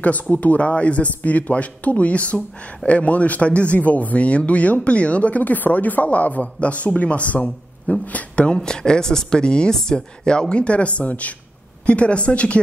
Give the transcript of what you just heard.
Culturais, espirituais. Tudo isso Emmanuel está desenvolvendo e ampliando aquilo que Freud falava, da sublimação. Então, essa experiência é algo interessante. Interessante que